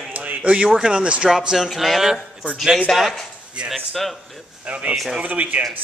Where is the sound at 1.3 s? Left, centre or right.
Centre.